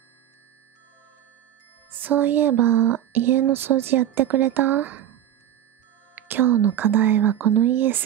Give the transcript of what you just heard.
そういえば、家の掃除やってくれた？今日の課題はこの家す。